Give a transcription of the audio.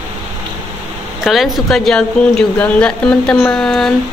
Kalian suka jagung juga nggak teman-teman?